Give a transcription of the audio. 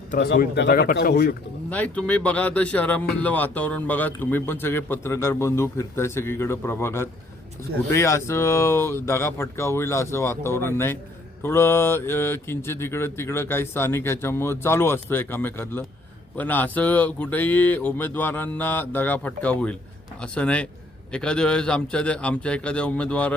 त्रास होईल का? दगाफटका होईल का? नाही, तुम्ही बघा आता शहरामधलं वातावरण बघा, तुम्ही पण सगळे पत्रकार बंधू फिरताय सगळीकडे प्रभागात, कुठेही असं दगाफटका होईल असं वातावरण नाही. थोडं किंचित इकडं तिकडं काही स्थानिक ह्याच्यामुळं चालू असतं एकामेकातलं, पण असं कुठेही उमेदवारांना दगाफटका होईल असं नाही. एखाद्या वेळेस आमच्या एखाद्या उमेदवार.